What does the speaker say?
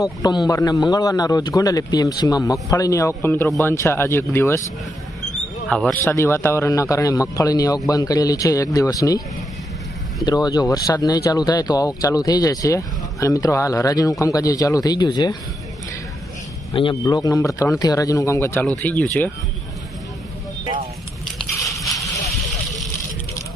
ઓક્ટોબરને મંગળવારના રોજ ગોંડલ એપીએમસીમાં મગફળીની આવક તો મિત્રો બંધ છે. આજે એક દિવસ આ વરસાદી વાતાવરણના કારણે મગફળીની આવક બંધ કરેલી છે એક દિવસની. મિત્રો, જો વરસાદ નહીં ચાલુ થાય તો આવક ચાલુ થઈ જાય છે. અને મિત્રો, હાલ હરાજીનું કામકાજ ચાલુ થઈ ગયું છે. અહીંયા બ્લોક નંબર 3થી હરાજીનું કામકાજ ચાલુ થઈ ગયું છે.